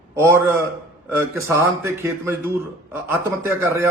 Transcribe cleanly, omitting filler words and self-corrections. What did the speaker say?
اور کسان تے کھیت مزدور آتم ہتیا کر رہیا۔